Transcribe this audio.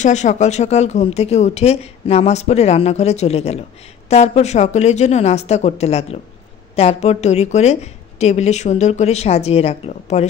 সকাল সকাল ঘুম থেকে উঠে নামাজ পড়ে রান্নাঘরে চলে গেল। তারপর সকলের জন্য নাস্তা করতে লাগলো। তারপর তৈরি করে টেবিলে সুন্দর করে সাজিয়ে রাখলো। পরে।